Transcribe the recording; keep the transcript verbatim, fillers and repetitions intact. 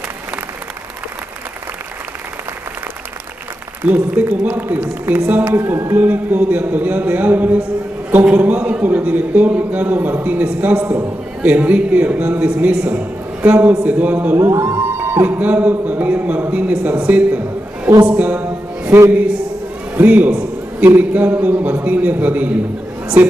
Los Tecomates, ensamble folclórico de Atoyac de Álvarez, conformado por el director Ricardo Martínez Castro, Enrique Hernández Mesa, Carlos Eduardo Luna, Ricardo Javier Martínez Arceta, Oscar Félix Ríos y Ricardo Martínez Radillo. Se